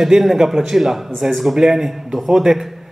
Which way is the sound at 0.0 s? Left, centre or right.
Centre.